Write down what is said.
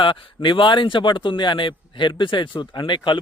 నివారించబడుతుంది అనే హెర్బిసైడ్స్ అంటే కలుపు.